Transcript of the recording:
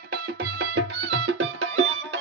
(no speech)